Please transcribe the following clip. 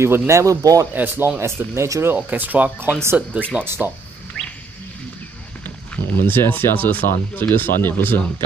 We were never bored as long as the Natural Orchestra concert does not stop. 我们现在下这山，这个山也不是很高。